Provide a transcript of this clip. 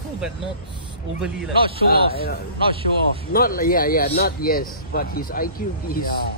But not overly lah. Not show off. Not show off. Not like, yeah, not yes, but his IQ is.